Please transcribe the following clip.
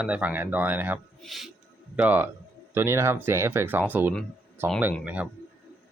ในฝั่ง Android นะครับ ก็ตัวนี้นะครับเสียงเอฟเฟก2021นะครับ